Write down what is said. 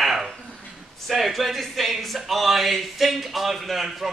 So, 20 things I think I've learned from